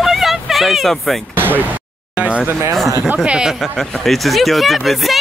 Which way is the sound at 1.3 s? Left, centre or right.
Right.